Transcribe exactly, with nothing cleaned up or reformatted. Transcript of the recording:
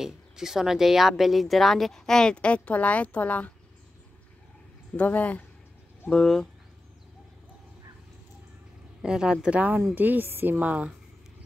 Ci sono dei alberi grandi. Eh, eccola, eccola. Dov'è? Boh. Era grandissima.